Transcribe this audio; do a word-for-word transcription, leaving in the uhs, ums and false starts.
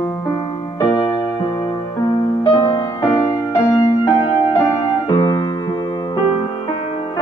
(no speech)